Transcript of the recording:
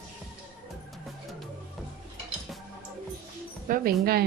வெங்காயம்.